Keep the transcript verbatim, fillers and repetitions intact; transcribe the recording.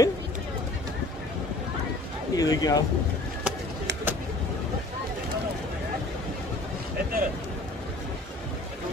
ये देखिए आप।